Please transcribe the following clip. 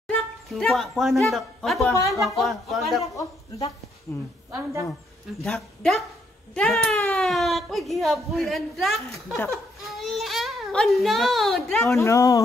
Kuha ng duck. Oh, Ato kuha ang duck. Oh, kuha ang duck. Oh, duck. Kuha ang duck. Oh, duck. Duck. Duck. Uy, gihaboy ang duck. Duck. Oh no, duck. Oh no.